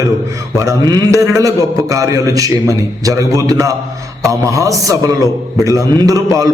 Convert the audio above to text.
వారందరిలో గొప్ప కార్యాలు చేయమని జరగబోతున్న ఆ మహాసభలలో బిడ్డలందరూ పాలు.